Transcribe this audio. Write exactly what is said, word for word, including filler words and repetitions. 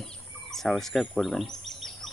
Subscribe করবেন।